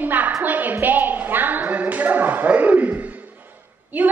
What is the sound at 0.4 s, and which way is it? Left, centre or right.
Speech, right.